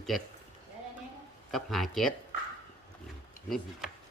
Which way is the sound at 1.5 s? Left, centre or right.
Centre.